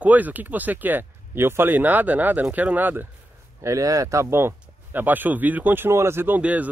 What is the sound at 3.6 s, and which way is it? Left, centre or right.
Speech, right.